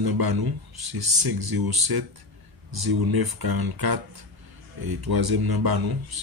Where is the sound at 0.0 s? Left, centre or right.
Right.